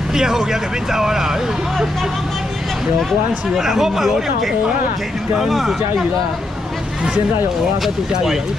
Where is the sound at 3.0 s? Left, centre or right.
Centre.